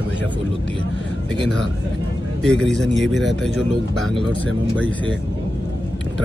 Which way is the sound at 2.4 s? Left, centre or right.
Centre.